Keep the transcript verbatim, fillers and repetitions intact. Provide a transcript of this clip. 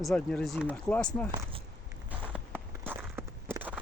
Задня резина класна.